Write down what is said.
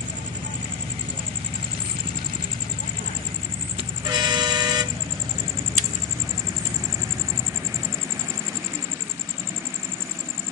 (no speech)